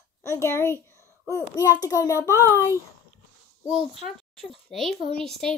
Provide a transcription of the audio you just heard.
And Gary, we have to go now. Bye. Well, Patrick, they've only stayed.